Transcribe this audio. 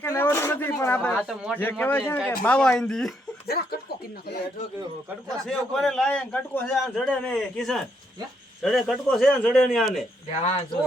આવડતું નથી, પણ આપણે જે કહેવાય છે ને કે બાવા હિન્દી. કટકો છે ઉપર લાય, કટકો છે, આ જડે નહીં કિશન, જડે કટકો છે, આ જડે નહીં આને. હા, જો.